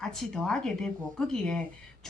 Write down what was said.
같이 더하게 되고 거기에.